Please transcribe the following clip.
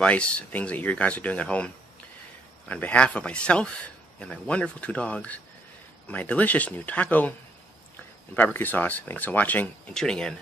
Advice, things that you guys are doing at home. On behalf of myself and my wonderful two dogs, my delicious new taco and barbecue sauce, thanks for watching and tuning in.